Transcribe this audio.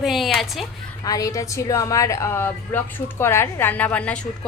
ভেঙে গেছে। আর এটা ছিল আমার ব্লগ শ্যুট করার, রান্না বান্না শ্যুট।